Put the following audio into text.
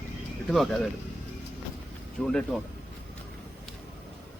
ഇട്ട് നോക്കാം, ഏതായാലും ചൂണ്ടയിട്ട് നോക്കാം.